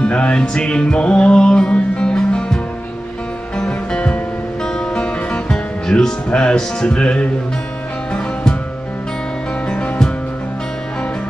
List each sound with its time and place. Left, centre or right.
0.0 s music: left
9.7 s music: left